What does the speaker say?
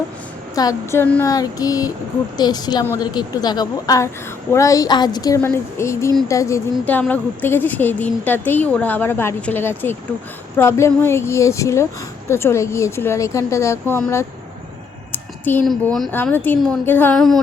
তার জন্য আর কি ঘুরতে এসেছিলাম, ওদেরকে একটু দেখাবো। আর ওরা এই আজকের মানে এই দিনটা, যে দিনটা আমরা ঘুরতে গেছি সেই দিনটাতেই ওরা আবার বাড়ি চলে গেছে, একটু প্রবলেম হয়ে গিয়েছিল তো চলে গিয়েছিলো। আর এখানটা দেখো আমরা তিন বোন, আমাদের তিন বোনকে ধরার।